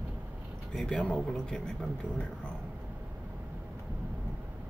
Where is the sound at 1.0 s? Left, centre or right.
Centre.